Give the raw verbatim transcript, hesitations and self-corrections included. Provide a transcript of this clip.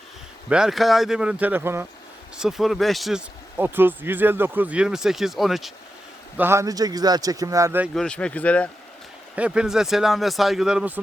Berkay Aydemir'in telefonu sıfır beş yüz otuz yüz elli dokuz yirmi sekiz on üç. Daha nice güzel çekimlerde görüşmek üzere. Hepinize selam ve saygılarımı sunuyorum.